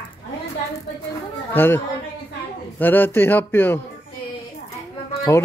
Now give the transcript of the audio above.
Ay, ang dami pa dyan. Let Ate help you. Hold.